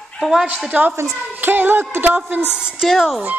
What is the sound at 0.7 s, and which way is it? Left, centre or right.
Speech, right.